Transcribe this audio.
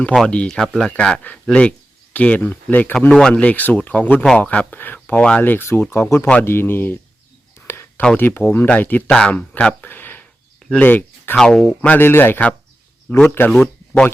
พ่อดีครับแล้วก็เลขเกณฑ์เลขคำนวณเลขสูตรของคุณพ่อครับ เพราะว่าเลขสูตรของคุณพ่อดีนี่ เท่าที่ผมได้ติดตามครับ เลขเข้ามาเรื่อยๆครับ หลุดกับหลุดบ่